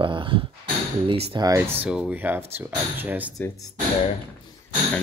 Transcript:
List height, so we have to adjust it there. And